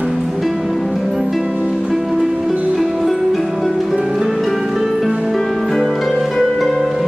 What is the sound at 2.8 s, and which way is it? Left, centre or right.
Music, centre.